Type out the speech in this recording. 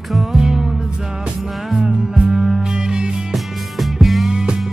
Corners of my life.